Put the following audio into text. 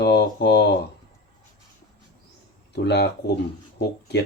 ค ตุลาคม 67